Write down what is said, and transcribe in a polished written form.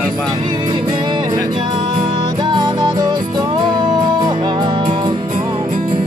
Меня, да на ту сторону.